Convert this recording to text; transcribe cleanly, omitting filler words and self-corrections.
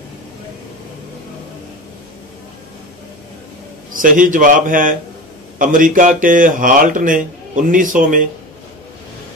सही जवाब है अमेरिका के हाल्ट ने 1900 में।